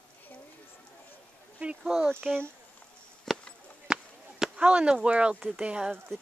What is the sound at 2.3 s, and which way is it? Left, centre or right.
Speech, centre.